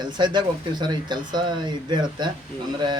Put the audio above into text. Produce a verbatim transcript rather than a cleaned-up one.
ಕೆಲಸ ಇದ್ದಾಗ ಹೋಗ್ತೀವಿ ಸರ್. ಈ ಕೆಲಸ ಇದ್ದೇ ಇರುತ್ತೆ ಅಂದರೆ.